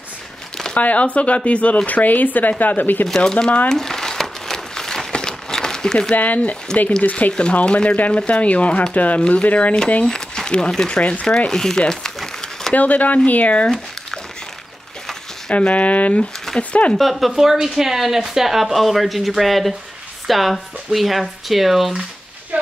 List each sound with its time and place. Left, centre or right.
0.7 s speech: left
1.9 s speech: left
3.6 s crumpling: centre
6.1 s speech: left
7.3 s speech: left
10.0 s a sound: centre
10.9 s speech: left
11.2 s speech: centre
12.7 s speech: left
15.7 s speech: left
16.9 s speech: centre
22.5 s a sound: right